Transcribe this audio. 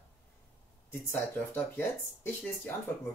Die Zeit läuft ab jetzt. Ich lese die Antwortmöglichkeiten.